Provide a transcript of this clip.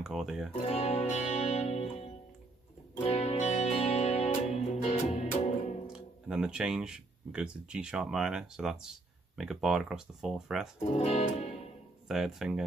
Chord here. And then the change, we go to G sharp minor, so that's make a bar across the 4th fret, third finger.